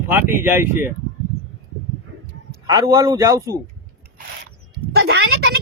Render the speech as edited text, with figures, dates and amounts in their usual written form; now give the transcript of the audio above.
ફાટી જાય છે. હારું હાલ, હું જાઉં છું. તો જાને તને.